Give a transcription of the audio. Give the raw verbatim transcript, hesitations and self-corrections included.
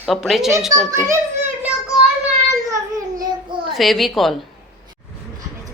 कपडे चेंज करते. फेविकॉल.